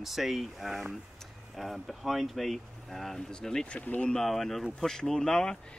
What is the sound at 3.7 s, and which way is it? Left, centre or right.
Speech, left.